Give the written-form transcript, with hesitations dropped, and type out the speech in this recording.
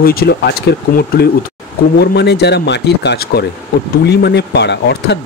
হয়েছিল আজকের কুমোরটুলির। কুমোর মানে যারা মাটির কাজ করে ও টুলি মানে পাড়া, অর্থাৎ।